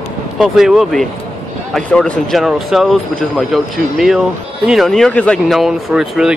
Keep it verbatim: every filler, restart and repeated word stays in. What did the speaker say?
Hopefully it will be. I just ordered some General Tso's, which is my go-to meal. And you know, New York is like known for its really